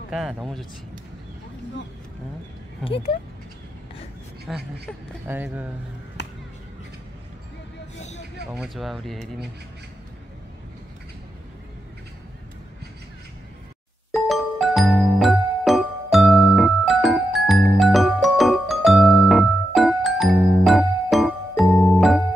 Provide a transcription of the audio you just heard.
너무 좋지. 응? 아이고, 너무 좋아 우리 예린이.